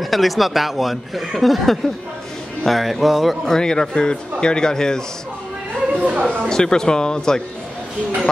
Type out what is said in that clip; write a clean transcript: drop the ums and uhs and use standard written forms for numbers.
At least not that one. All right, well, we're gonna get our food. He already got his. Super small. It's like